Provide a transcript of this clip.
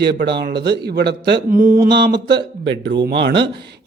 പരിചയപ്പെടാനുള്ളത് ഇവിടുത്തെ മൂന്നാമത്തെ ബെഡ്റൂമാണ്.